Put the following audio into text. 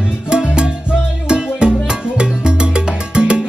Dicho al hecho hay un buen trecho.